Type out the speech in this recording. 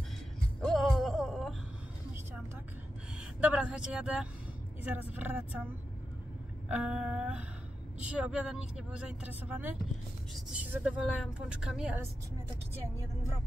O, nie chciałam tak. Dobra, słuchajcie, jadę i zaraz wracam. Dzisiaj obiadem nikt nie był zainteresowany. Wszyscy się zadowalają pączkami, ale w sumie taki dzień, jeden w roku.